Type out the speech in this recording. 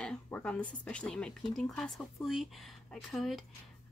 Work on this, especially in my painting class, hopefully I could.